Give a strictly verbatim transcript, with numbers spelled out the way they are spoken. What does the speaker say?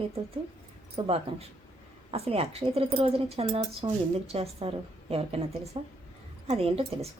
తృతీయ శుభాకాంక్షలు. అసలు ఈ అక్షయ తృతీయ రోజున చందనోత్సవం ఎందుకు చేస్తారు ఎవరికైనా తెలుసా? అదేంటో తెలుసుకో.